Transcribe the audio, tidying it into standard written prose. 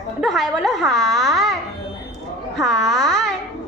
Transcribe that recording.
একটু হাই বলো, high high.